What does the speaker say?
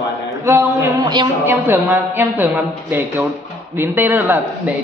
Không, em tưởng là để kiểu đến T là để.